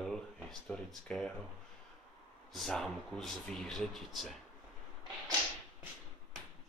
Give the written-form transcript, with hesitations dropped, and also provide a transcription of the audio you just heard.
Historického zámku Zvířetice.